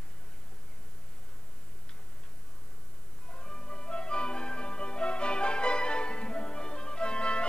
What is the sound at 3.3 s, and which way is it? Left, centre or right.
Music, left.